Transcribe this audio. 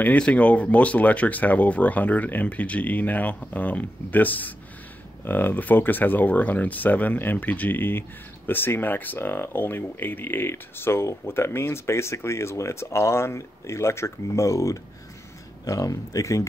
Anything over, most electrics have over 100 MPGe now. The Focus has over 107 MPGe. The C-Max only 88. So what that means basically is when it's on electric mode, it can